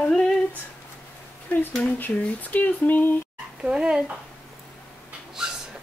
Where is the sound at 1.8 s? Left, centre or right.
Left.